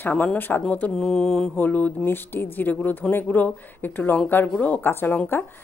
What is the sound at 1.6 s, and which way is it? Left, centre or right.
Speech, left.